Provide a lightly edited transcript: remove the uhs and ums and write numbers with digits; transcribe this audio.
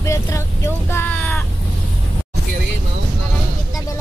Mobil truk juga. Kiri mau ke Sekarang kita belok.